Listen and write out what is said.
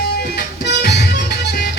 (no speech)